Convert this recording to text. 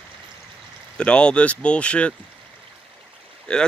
That all this bullshit,